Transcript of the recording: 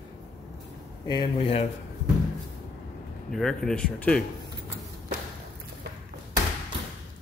And we have new air conditioner too.